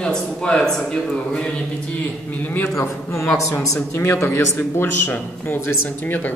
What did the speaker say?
Отступается где-то в районе 5 миллиметров, ну максимум сантиметр, если больше, ну вот здесь сантиметр.